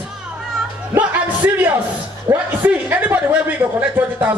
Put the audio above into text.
No, I'm serious. What, you see, anybody wey win go collect 20,000.